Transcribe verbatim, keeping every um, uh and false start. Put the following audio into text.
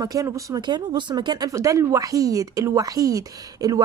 مكانه، بصوا مكانه، بصوا مكان ألف. ده الوحيد الوحيد الوحيد.